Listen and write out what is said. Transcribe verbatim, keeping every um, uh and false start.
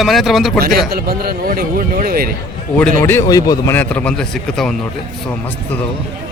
ಮನೆ ಹತ್ರ ಬಂದ್ರೆ ಕೊಡ್ತೀರಾ? ಮನೆ ಹತ್ರ ಬಂದ್ರೆ ನೋಡಿ, ಹೂಡ್ ನೋಡಿ ಒಯ್ರಿ. ಓಡಿ ನೋಡಿ ಒಯ್ಬೋದು. ಮನೆ ಹತ್ರ ಬಂದರೆ ಸಿಕ್ಕುತ್ತಾವ ನೋಡ್ರಿ. ಸೊ ಮಸ್ತ್ ಅದಾವು.